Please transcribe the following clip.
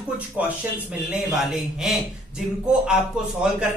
कुछ क्वेश्चंस मिलने वाले हैं जिनको आपको सॉल्व करना।